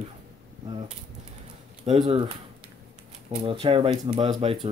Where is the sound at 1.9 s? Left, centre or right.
Right.